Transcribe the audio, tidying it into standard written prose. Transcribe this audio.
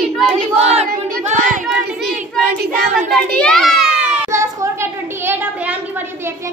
24, 25, 26, 27, 28। Score क्या 28। अब रेहान की बारी देखते हैं।